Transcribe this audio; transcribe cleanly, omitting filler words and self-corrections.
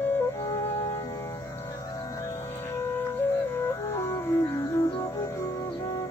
(no speech)